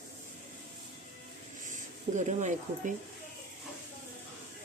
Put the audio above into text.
गरम आहे खूप हे.